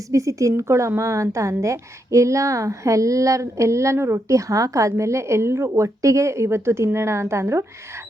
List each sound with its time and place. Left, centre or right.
0.1 s a woman's voice: right